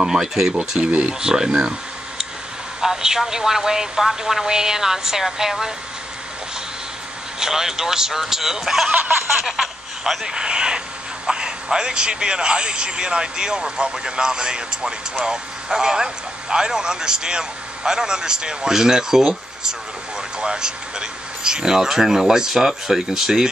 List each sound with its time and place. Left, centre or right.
0.0 s speech: centre
1.6 s a sound: centre
2.8 s speech: centre
7.3 s speech: centre
10.3 s speech: centre